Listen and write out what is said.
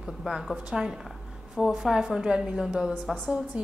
Bank of China for a $500 million facility.